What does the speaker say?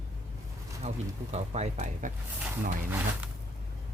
เอาหินภูเขาไฟใส่สักหน่อยนะครับ